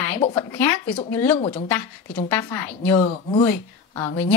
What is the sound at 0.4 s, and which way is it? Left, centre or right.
A woman's voice, centre.